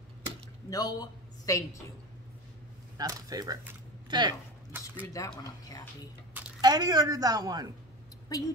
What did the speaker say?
No, thank you. That's a favorite. Okay. No, you screwed that one up, Kathy. Eddie ordered that one. But you